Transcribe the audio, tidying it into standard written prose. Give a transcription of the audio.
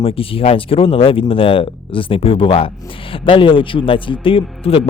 Якийсь гігантський урон, але він мене зі снайпи вбиває. Далі я лечу на тільти. Тут, як